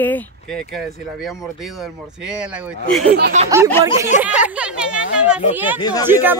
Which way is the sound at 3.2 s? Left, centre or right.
Right.